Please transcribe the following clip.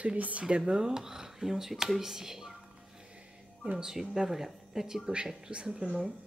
Celui-ci d'abord et ensuite celui-ci. Et ensuite, bah voilà, la petite pochette tout simplement.